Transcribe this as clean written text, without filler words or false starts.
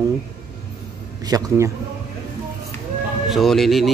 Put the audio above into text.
shock niya. So lilinis.